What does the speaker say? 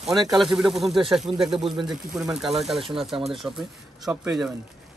অনেক colour video প্রথম থেকে শেষ পর্যন্ত দেখলে বুঝবেন যে কি পরিমাণ কালার কালেকশন আছে আমাদের শপে, সব পেয়ে যাবেন।